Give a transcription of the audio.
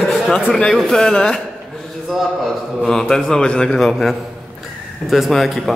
Na turnieju PLE. Możecie załapać. No, ten znowu będzie nagrywał, nie? To jest moja ekipa.